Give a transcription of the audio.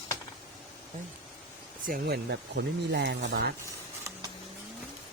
เฮ้ย เสียงเหมือนแบบคนไม่มีแรงอะบาส